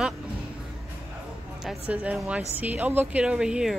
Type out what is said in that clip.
That says NYC. Oh, look it over here.